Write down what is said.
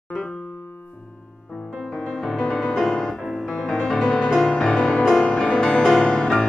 (no speech)